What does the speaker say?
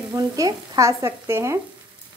भून के खा सकते हैं।